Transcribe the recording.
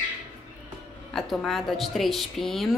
A tomada de 3 pinos.